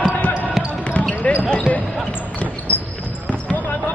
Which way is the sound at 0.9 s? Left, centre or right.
Left.